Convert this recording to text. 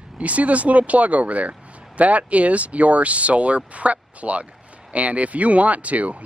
You see this little plug over there? That is your SolarPrep plug. And if you want to,